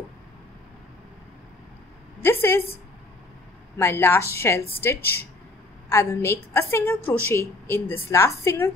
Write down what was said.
This is my last shell stitch. I will make a single crochet in this last single